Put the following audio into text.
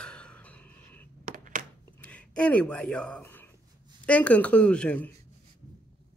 Anyway, y'all, in conclusion,